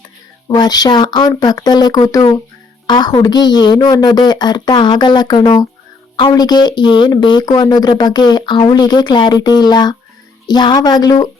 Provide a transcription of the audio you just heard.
ವರ್ಷ ಅವನ ಪಕ್ಕದಲ್ಲೇ ಕೂತು, ಆ ಹುಡುಗಿ ಏನು ಅನ್ನೋದೇ ಅರ್ಥ ಆಗಲ್ಲ ಕಣೋ. ಅವಳಿಗೆ ಏನು ಬೇಕು ಅನ್ನೋದ್ರ ಬಗ್ಗೆ ಅವಳಿಗೆ ಕ್ಲಾರಿಟಿ ಇಲ್ಲ. ಯಾವಾಗಲೂ.